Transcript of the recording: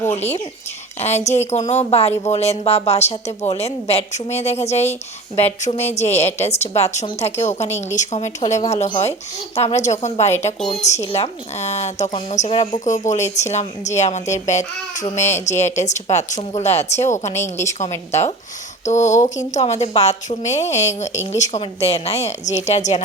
বলি, যে কোনো বাড়ি বলেন বা বাসাতে বলেন, বেডরুমে দেখা যায় বেডরুমে যে অ্যাটাচড বাথরুম থাকে ওখানে ইংলিশ কমেট হলে ভালো হয়। তো আমরা যখন বাড়িটা করছিলাম তখন নুসাইবার আব্বুকেও বলেছিলাম যে আমাদের বেডরুমে যে অ্যাটাচড বাথরুমগুলো আছে ওখানে ইংলিশ কমেট দাও। তো ও কিন্তু আমাদের বাথরুমে ইংলিশ কমেট দেয় না, যেটা।